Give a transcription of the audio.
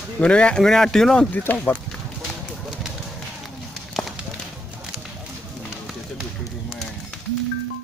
Ngene Adi no dicopot.